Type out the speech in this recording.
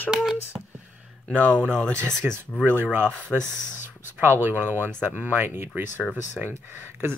Ones? No, the disc is really rough. This is probably one of the ones that might need resurfacing, because